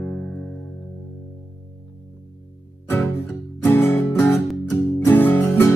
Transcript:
(no speech)